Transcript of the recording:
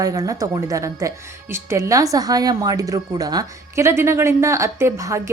ರೂಪಾಯಿಗಳನ್ನ ತಗೊಂಡಿದ್ದಾರಂತೆ. ಇಷ್ಟೆಲ್ಲ ಸಹಾಯ ಮಾಡಿದರೂ ಕೂಡ ಕೆಲ ದಿನಗಳಿಂದ ಅತ್ತೆ ಭಾಗ್ಯ.